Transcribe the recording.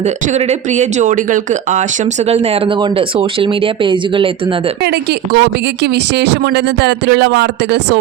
പ്രേക്ഷകരുടെ പ്രിയ ജോഡികൾക്ക് ആശംസകൾ നേർന്നുകൊണ്ട് സോഷ്യൽ മീഡിയ പേജുകളിൽ എത്തുന്നത്. ഇടയ്ക്ക് ഗോപികയ്ക്ക് വിശേഷമുണ്ടെന്ന തരത്തിലുള്ള വാർത്തകൾ.